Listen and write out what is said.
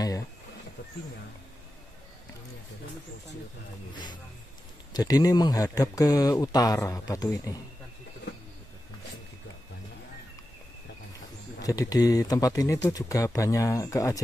Ya. Jadi ini menghadap ke utara batu ini. Jadi di tempat ini tuh juga banyak keajaiban.